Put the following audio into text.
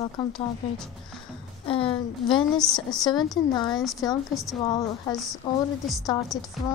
Welcome to our page. Venice 79 Film Festival has already started from.